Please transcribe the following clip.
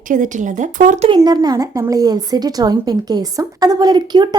ചെയ്തിട്ടുള്ളത്. ഫോർത്ത് വിന്നറിനാണ് നമ്മൾ ഈ LCD drawing pen കേസും അതുപോലെ ഒരു ക്യൂട്ട്.